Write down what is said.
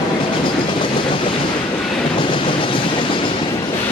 (no speech)